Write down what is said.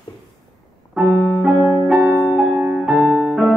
(no speech)